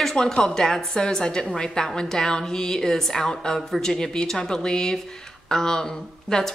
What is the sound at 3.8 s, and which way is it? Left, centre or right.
A woman's voice, centre.